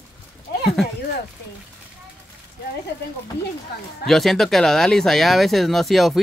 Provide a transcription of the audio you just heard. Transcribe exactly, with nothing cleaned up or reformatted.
Ella me ayuda a usted. Yo a veces vengo bien cansada. Yo siento que la Dalis allá a veces no hacía oficio.